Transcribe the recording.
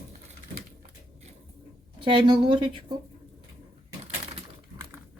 Чайну ложечку.